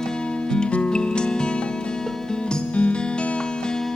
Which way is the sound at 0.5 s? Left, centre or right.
Left.